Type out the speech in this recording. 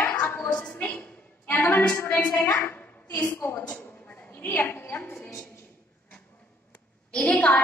ఆ కోర్సెస్ ని ఎంతమంది స్టూడెంట్స్ అయినా తీసుకోవచ్చు అన్నమాట. ఇది M to M relationship. ఇది.